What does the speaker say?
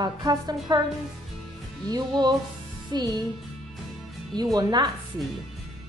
Custom curtains, you will not see.